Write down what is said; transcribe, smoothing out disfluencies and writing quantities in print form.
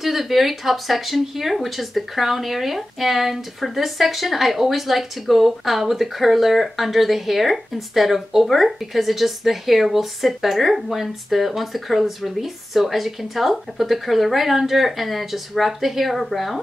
Do the very top section here, which is the crown area, and for this section I always like to go with the curler under the hair instead of over, because the hair will sit better once the curl is released. So as you can tell, I put the curler right under and then I just wrap the hair around.